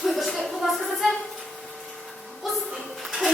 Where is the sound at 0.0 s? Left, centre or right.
Centre.